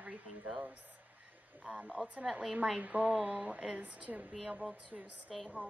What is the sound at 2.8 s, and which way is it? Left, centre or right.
Speech, right.